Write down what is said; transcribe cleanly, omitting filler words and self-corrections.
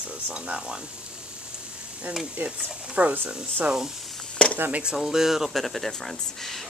On that one. And it's frozen, so that makes a little bit of a difference.